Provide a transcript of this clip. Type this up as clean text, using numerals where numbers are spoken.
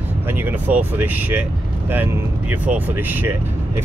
and you're going to fall for this shit, then you fall for this shit. If